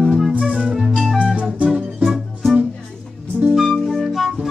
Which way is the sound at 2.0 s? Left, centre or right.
Centre.